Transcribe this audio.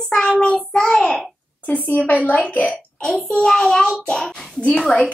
Find my sweater. To see if I like it. I see I like it. Do you like